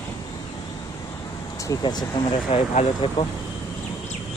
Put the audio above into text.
ঠিক আছে, তোমরা সবাই ভালো থেকো।